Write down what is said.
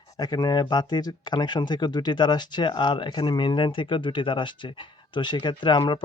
এখানে বাতির কানেকশন থেকেও দুটি তার আসছে, আর এখানে মেইন লাইন থেকেও দুটি তার আসছে। তো সেক্ষেত্রে আমরা